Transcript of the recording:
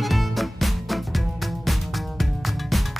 (no speech)